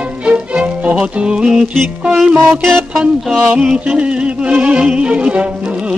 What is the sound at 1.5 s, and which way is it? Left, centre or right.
Music, centre.